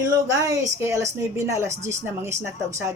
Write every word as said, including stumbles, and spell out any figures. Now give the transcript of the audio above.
Hello guys, kay alas nuwebe na, alas diyes na, mangisnak ta og saging.